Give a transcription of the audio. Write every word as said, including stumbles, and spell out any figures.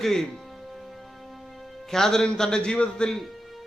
Catherine തന്റെ ജീവിതത്തിൽ.